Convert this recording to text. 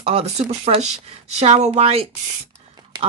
The Super Fresh Shower Wipes.